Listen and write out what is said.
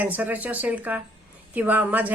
कॅन्सरच असेल का, किंवा माझ्या.